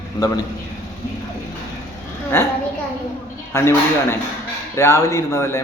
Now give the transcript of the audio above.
എന്താ പണി? ഹണിമണി കാണേ. രാവിലെ ഇരുന്നതല്ലേ?